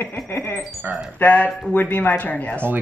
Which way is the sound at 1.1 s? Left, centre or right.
Left.